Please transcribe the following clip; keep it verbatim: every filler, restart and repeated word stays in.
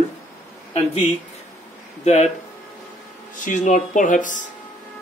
And weak that she is not perhaps.